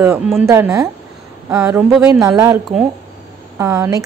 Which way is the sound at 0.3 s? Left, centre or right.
Centre.